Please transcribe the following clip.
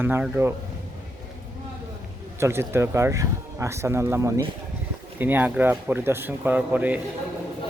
ধনাঢ্য চলচ্চিত্রকার আহসানুল্লাহ মনি, তিনি আগ্রা পরিদর্শন করার পরে।